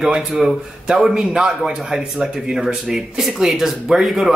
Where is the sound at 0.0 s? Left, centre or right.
Centre.